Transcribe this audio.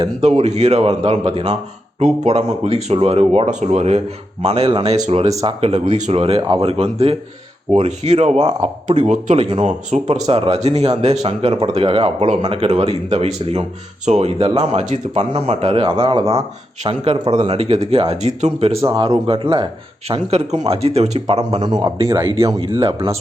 எந்த ஒரு ஹீரோவாக இருந்தாலும் பார்த்தீங்கன்னா டூ போடாமல் குதிக்க சொல்லுவார், ஓட சொல்லுவார், மலையில் நனைய சொல்லுவார், சாக்கடையில் குதிக்க சொல்லுவார். அவருக்கு வந்து ஒரு ஹீரோவாக அப்படி ஒத்துழைக்கணும். சூப்பர் ஸ்டார் ரஜினிகாந்தே சங்கர் படத்துக்காக அவ்வளோ மெனக்கெடுவார் இந்த வயசுலையும். ஸோ இதெல்லாம் அஜித் பண்ண மாட்டார். அதனால தான் சங்கர் படத்தில் நடிக்கிறதுக்கு அஜித்தும் பெருசாக ஆர்வம் காட்டல, சங்கருக்கும் அஜித்தை வச்சு படம் பண்ணணும் அப்படிங்கிற ஐடியாவும் இல்லை அப்படிலாம்.